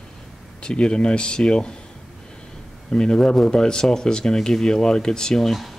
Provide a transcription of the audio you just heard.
to get a nice seal. I mean, the rubber by itself is going to give you a lot of good sealing.